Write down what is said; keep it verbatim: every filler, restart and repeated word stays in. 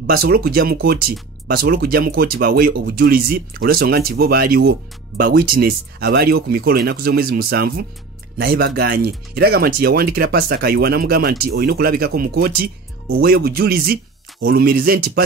Basobole okujja mu kooti basobole okujja mu kooti baweeyo obujulizi, olw'ensonga nti bo baaliwo, ba witness abaaliwo ku mikolo ennaku z'omwezi musanvu, naye baganye. Era agamba nti yawandikira Pasita Kayiwa n'amugamba nti olina okulabikako mu kooti oweeyo obujulizi olumirize nti.